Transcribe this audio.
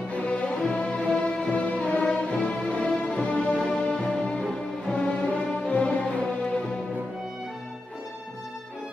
(no speech)